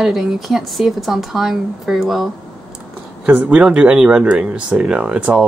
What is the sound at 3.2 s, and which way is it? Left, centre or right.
Speech, right.